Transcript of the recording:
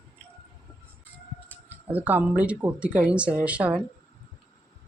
അത് കംപ്ലീറ്റ് കൊത്തി കഴിഞ്ഞ ശേഷം അവൻ.